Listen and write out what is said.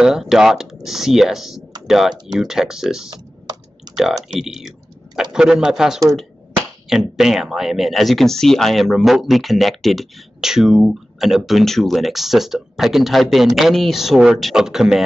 .cs.utexas.edu. I put in my password, and bam, I am in. As you can see, I am remotely connected to an Ubuntu Linux system. I can type in any sort of command.